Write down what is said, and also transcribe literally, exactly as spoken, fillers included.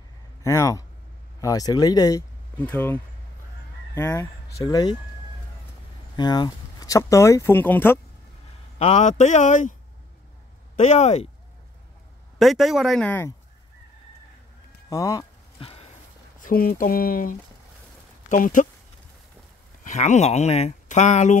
Thấy không? Rồi xử lý đi bình thường ha, xử lý ha. Sắp tới phun công thức. À, Tí ơi, Tí ơi, Tí Tí qua đây nè. Đó, phun công công thức hãm ngọn nè, pha luôn.